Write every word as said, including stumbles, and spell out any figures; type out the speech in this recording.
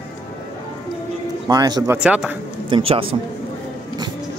Майже двадцята тим часом.